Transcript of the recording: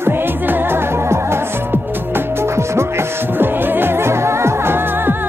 Crazy love. It's nice. Crazy love.